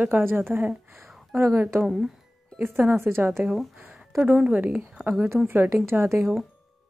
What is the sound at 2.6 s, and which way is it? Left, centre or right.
Speech, right.